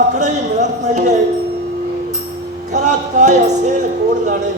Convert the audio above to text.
लाकडंही मिळत नाहीये. घरात काय असेल कोण जाणे.